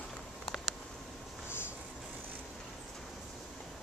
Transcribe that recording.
(no speech)